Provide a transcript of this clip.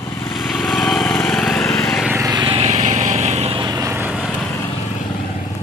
(no speech)